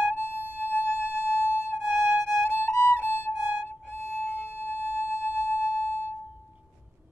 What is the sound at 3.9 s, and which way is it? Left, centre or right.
Music, left.